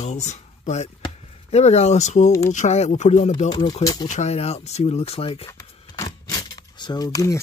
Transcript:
But regardless, we'll try it. We'll put it on the belt real quick. We'll try it out and see what it looks like. So give me a